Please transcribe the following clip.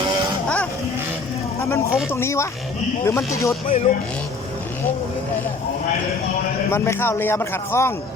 ฮะ ถ้ามันโค้งตรงนี้วะ หรือมันจะหยุด ไม่รู้ โค้งตรงนี้ไงล่ะ มันไม่เข้าเรือมันขัดข้อง